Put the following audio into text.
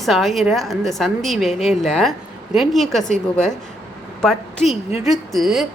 சாயிற அந்த சந்தி வேலையில் இரண்யகசிபுவை பற்றி இழுத்து.